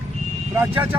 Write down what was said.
राज्याच्या.